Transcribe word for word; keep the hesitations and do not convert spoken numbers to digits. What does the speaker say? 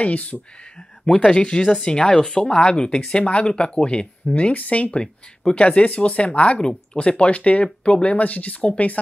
Isso. Muita gente diz assim: ah, eu sou magro, tem que ser magro para correr. Nem sempre, porque às vezes se você é magro, você pode ter problemas de descompensação.